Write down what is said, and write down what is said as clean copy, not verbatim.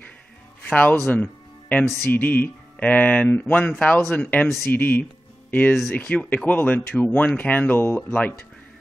1,000 MCD, and 1,000 MCD is equivalent to one candle light.